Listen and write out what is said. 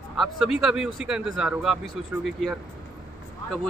आप सभी का भी उसी का इंतज़ार होगा। आप भी सोच रहे होगे कि यार कब वो।